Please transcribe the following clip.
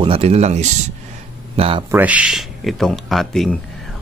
Natin na lang is na fresh itong ating